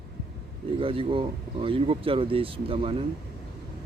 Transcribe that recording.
해가지고 7자로 되어 있습니다만은.